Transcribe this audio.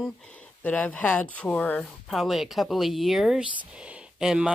that I've had for probably a couple of years, and